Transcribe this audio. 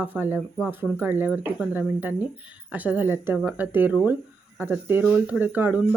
वाफून काढल्यावरती 15 मिनिटांनी अशा झाल्या त्या ते रोल. आता ते रोल थोडे काढून.